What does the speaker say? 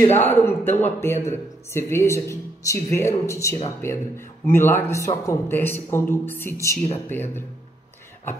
Tiraram então a pedra. Você veja que tiveram que tirar a pedra. O milagre só acontece quando se tira a pedra. A